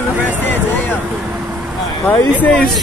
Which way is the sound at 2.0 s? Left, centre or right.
Centre.